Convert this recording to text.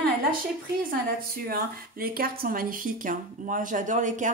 Lâchez prise, hein, là-dessus. Hein. Les cartes sont magnifiques. Hein. Moi, j'adore les cartes.